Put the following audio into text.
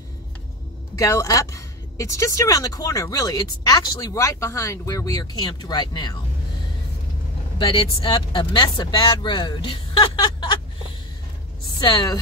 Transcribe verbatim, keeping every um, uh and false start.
Go up. It's just around the corner, really. It's actually right behind where we are camped right now. But it's up a mess of bad road. So.